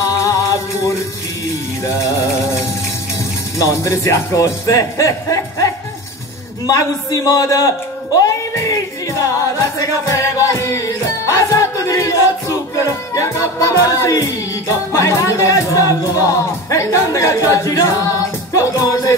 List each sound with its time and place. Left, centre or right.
0.2 s music: left
3.5 s a man's voice: left